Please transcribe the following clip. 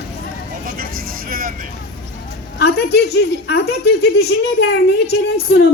Atatürkçü Düşünce Derneği. Atatürkçü Düşünce Derneği çelenk sunumu.